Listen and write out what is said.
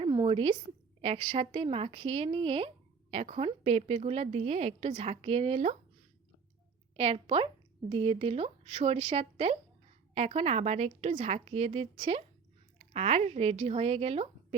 মরিচ একসাথে মাখিয়ে নিয়ে এখন পেঁপেগুলো দিয়ে একটু ঝাঁকিয়ে নিল। এরপর দিয়ে দিল সরিষার তেল। এখন আবার একটু ঝাঁকিয়ে দিচ্ছে আর রেডি হয়ে গেল।